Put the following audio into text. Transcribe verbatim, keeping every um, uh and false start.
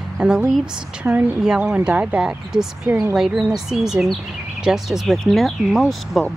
And the leaves turn yellow and die back, disappearing later in the season, just as with most bulb.